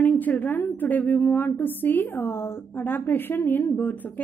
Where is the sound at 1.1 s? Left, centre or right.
Left.